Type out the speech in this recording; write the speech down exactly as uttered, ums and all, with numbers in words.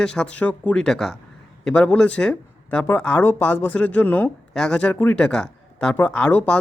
সাতশো কুড়ি টাকা। এবার বলেছে তারপর আরও পাঁচ বছরের জন্য এক হাজার কুড়ি টাকা, তারপর আরও পাঁচ।